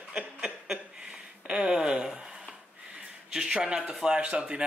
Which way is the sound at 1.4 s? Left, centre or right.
Centre.